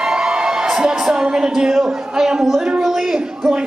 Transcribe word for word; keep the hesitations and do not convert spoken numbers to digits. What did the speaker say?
This next song we're gonna do, I am literally going